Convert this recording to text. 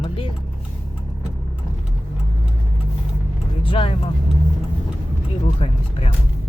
Автомобіль. Виїжджаємо і рухаємось прямо.